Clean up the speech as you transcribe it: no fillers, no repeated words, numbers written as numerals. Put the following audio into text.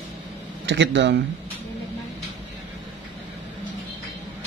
Sakit dam. Dili man.